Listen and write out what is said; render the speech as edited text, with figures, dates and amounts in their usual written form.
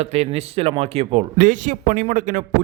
നിശ്ചലമാക്കിയപ്പോൾ ദേശീയ പണിമുടക്കിന്.